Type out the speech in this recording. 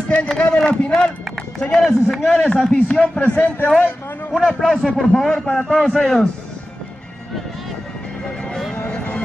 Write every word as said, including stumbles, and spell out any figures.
Que han llegado a la final. Señoras y señores, afición presente hoy. Un aplauso, por favor, para todos ellos.